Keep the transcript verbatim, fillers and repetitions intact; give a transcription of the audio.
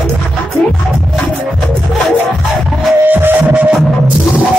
(no speech)